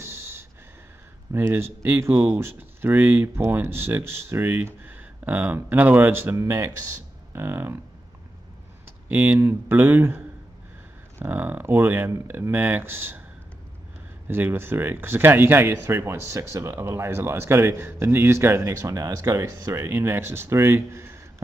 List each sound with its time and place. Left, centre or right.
0.0 s a sound: right
1.3 s speech: right
6.3 s speech: right
9.1 s speech: right
14.2 s speech: right